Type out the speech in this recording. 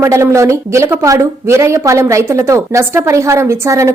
మండలంలోని గిలకపాడు, వీరయ్యపాలెం రైతులతో నష్టపరిహారం విచారణ.